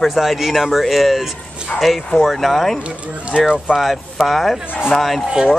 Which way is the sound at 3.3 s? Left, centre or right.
Centre.